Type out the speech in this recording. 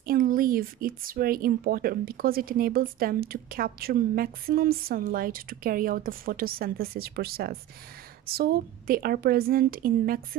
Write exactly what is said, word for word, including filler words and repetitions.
In leaf, it's very important because it enables them to capture maximum sunlight to carry out the photosynthesis process. So they are present in maximum.